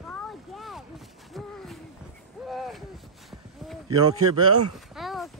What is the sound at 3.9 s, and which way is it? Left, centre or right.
Speech, right.